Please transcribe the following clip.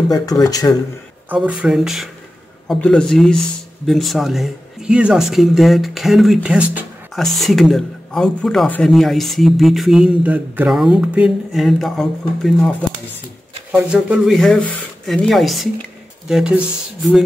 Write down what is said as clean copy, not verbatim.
Back to my channel. Our friend Abdulaziz bin Saleh, he is asking that can we test a signal output of any IC between the ground pin and the output pin of the IC. For example, we have any IC that is doing